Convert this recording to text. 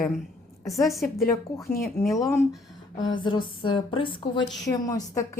Засіб для кухні Мілам з розприскувачем ось такий.